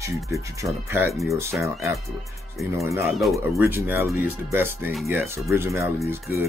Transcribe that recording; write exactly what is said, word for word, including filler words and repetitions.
You that you're trying to patent your sound after it. You know, and I know originality is the best thing. Yes, originality is good.